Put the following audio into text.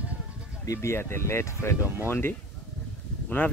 Bibi ya the late Fred Omondi.